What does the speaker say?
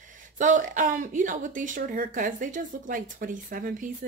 So, you know, with these short haircuts, they just look like 27 pieces.